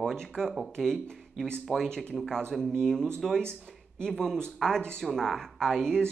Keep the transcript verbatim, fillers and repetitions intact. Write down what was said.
Ok? E o expoente aqui no caso é menos dois. E vamos adicionar a este